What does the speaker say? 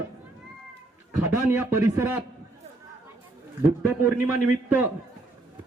खदान या परिसरात बुद्ध पौर्णिमा निमित्त.